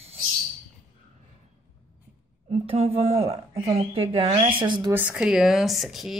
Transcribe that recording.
Então, vamos lá. Vamos pegar essas duas crianças aqui.